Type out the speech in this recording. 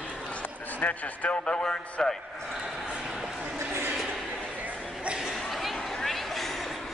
The snitch is still nowhere in sight.